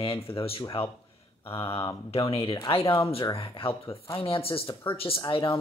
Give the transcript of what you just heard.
For those who helped donated items or helped with finances to purchase items.